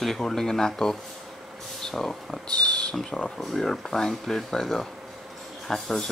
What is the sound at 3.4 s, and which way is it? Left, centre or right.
Speech, centre.